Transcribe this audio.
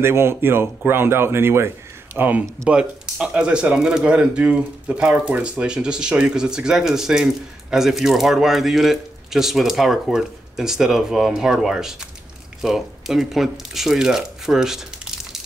They won't, you know, ground out in any way. But as I said, I'm gonna go ahead and do the power cord installation just to show you, because it's exactly the same as if you were hardwiring the unit, just with a power cord instead of hard wires. So let me show you that first.